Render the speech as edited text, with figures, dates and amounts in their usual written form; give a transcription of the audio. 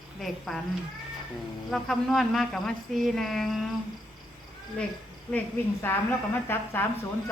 เลขฝัน เราคำนวณมากับมา41เลขวิ่ง3แล้วก็มาจับ30